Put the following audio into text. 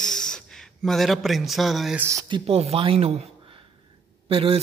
Madera prensada, es tipo vinyl, pero es